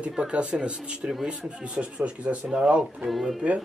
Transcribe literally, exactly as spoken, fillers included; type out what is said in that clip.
Tipo aquela cena, se distribuíssemos e se as pessoas quisessem dar algo pelo E P.